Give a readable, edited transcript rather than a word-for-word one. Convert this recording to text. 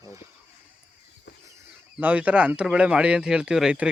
ನಾವು ಈ ಥರ ಅಂತರ ಬೆಳೆ ಮಾಡಿ ಅಂತ ಹೇಳ್ತೀವಿ ರೈತರಿಗೆ.